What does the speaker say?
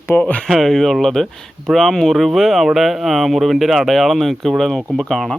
ഇപ്പോൾ ഇതുള്ളത്. ഇപ്പോഴും ആ മുറിവ് അവിടെ, മുറിവിന്റെ ഒരു അടയാളം നിങ്ങൾക്ക് ഇവിടെ നോക്കുമ്പോൾ കാണാം.